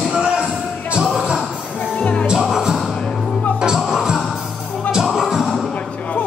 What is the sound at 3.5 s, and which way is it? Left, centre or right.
Music, centre.